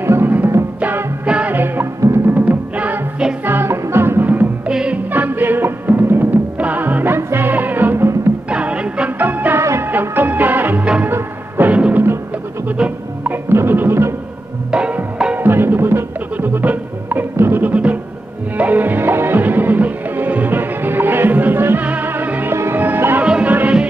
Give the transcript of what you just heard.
Yacaré, samba y también balanceo. Carancampón, carancampón, carancampón.